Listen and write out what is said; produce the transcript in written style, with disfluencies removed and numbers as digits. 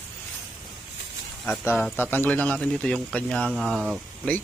At tatanggalin lang natin dito yung kanyang plate.